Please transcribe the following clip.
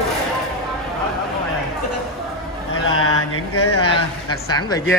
Đây là những cái đặc sản về dê.